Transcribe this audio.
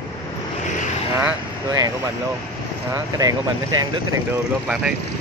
Đó, cửa hàng của mình luôn. Đó, cái đèn của mình nó sang đứt cái đèn đường luôn, bạn thấy.